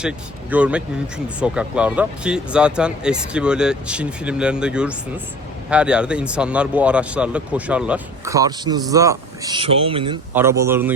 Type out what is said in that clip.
Eşek görmek mümkündü sokaklarda. Ki zaten eski böyle Çin filmlerinde görürsünüz. Her yerde insanlar bu araçlarla koşarlar. Karşınızda Xiaomi'nin arabalarını